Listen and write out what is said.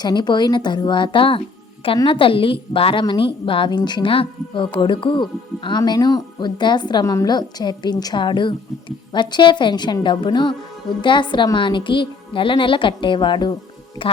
చనిపోయిన తరువాత కన్నతల్లి భారమని భావించిన ఓ కొడుకు ఆమెను వృద్ధాశ్రమంలో చేర్పించాడు. వచ్చే పెన్షన్ డబ్బును వృద్ధాశ్రమానికి నెల నెల కట్టేవాడు.